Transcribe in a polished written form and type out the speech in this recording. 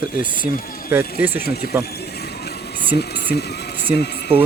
7, 5 тисяч, ну типа 7, 7, 7,5.